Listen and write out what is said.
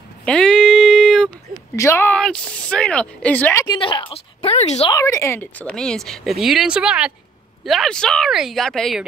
Damn! John Cena is back in the house. Purge is already ended, so that means if you didn't survive, I'm sorry. You gotta pay your